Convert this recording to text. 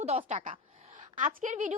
10 টাকা। আজকের ভিডিও।